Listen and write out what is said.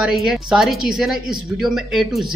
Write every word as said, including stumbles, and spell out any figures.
रही है, सारी चीजें ना इस वीडियो में ए टू।